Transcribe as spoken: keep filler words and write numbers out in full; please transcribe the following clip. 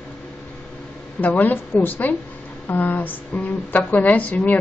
Довольно вкусный. Такой, знаете, в меру.